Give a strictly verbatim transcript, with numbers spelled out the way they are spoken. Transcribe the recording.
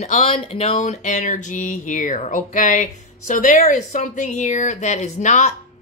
Unknown energy here, okay? So there is something here that is not